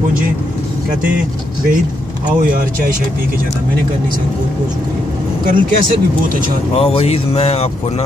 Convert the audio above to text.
पहुँचे, कहते हैं वहीद आओ यार चाय शाय पी के जाना। मैंने कहा नहीं सर बहुत बहुत शुक्रिया। कर्नल कैसर भी बहुत अच्छा। हाँ वहीद, मैं आपको ना।